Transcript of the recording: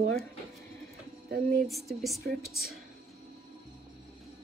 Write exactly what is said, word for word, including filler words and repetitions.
More that needs to be stripped.